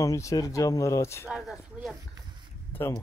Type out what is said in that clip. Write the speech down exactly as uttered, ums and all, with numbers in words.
Tamam, içeri camları aç. Sular da sulu yap. Tamam.